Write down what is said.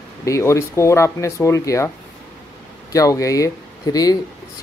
D। और इसको और आपने सोल्व किया, क्या हो गया ये 3।